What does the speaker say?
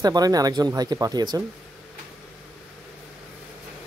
পারেনি, আরেকজন ভাইকে পাঠিয়েছেন।